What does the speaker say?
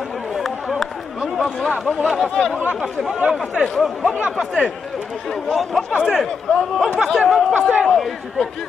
Vamos lá, vamos lá, parceiro, vamos lá, parceiro, vamos lá, parceiro, vamos lá, parceiro. Vamos, parceiro, vamos, parceiro, vamos, parceiro.